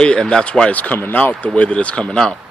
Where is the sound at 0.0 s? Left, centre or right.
Centre.